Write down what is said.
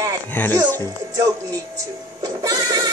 Yeah, that's true. You don't need to.